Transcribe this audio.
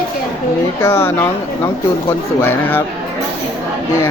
นี่ก็น้องน้องจูนคนสวยนะครับ นี่